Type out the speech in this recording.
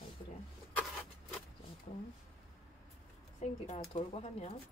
얼굴에 조금 생기가 돌고 하면.